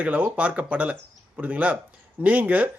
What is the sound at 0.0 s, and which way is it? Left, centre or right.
Speech, right.